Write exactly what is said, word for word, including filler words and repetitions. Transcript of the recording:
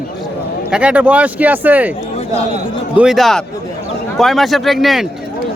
কাকা, এটার বয়স কি আছে? দুই দাঁত। কয় মাসে প্রেগনেন্ট?